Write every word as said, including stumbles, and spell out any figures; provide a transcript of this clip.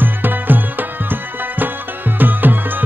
(no speech)